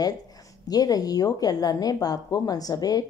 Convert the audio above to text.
ये रही हो कि अल्लाह ने बाप को मनसब।